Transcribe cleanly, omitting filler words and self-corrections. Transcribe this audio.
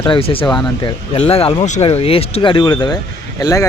ವಿಶೇಷ ವಾಹನ ಅಂತೇಳಿ ಎಲ್ಲ ಆಲ್ಮೋಸ್ಟ್ ಗಾಡಿ ಎಷ್ಟು ಗಾಡಿಗಳಿದ್ದಾವೆ ಎಲ್ಲ.